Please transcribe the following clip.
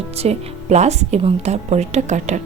হচ্ছে প্লাস এবং তারপরেরটা কাটার।